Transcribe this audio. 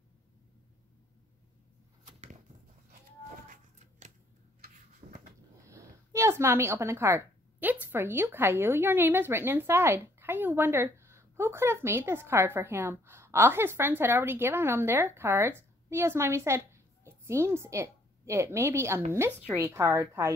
Leo's mommy opened the card. It's for you, Caillou. Your name is written inside. Caillou wondered who could have made this card for him. All his friends had already given him their cards. Leo's mommy said, "It seems it may be a mystery card, Caillou.